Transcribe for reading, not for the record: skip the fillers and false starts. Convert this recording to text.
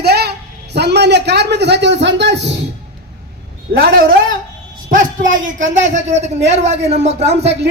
ಇದೆ. ಸನ್ಮಾನ್ಯ ಕಾರ್ಮಿಕ ಸಚಿವರು ಸಂತೋಷ್ ಲಾಡ್ ಅವರು ಸ್ಪಷ್ಟವಾಗಿ ಕಂದಾಯ ಸಚಿವರು ಅದಕ್ಕೆ ನೇರವಾಗಿ ನಮ್ಮ ಗ್ರಾಮ.